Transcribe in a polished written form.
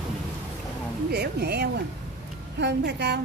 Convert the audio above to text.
Dẻo nhẹ quá. Hơn khoai cao.